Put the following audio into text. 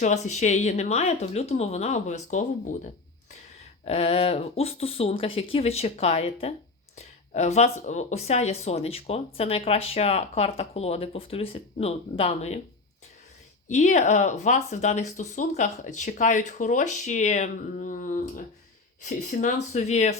У вас ще її немає, то в лютому вона обов'язково буде. У стосунках, які ви чекаєте, вас осяє сонечко, це найкраща карта колоди, повторюся, ну, даної. І вас в даних стосунках чекають хороші фінансові.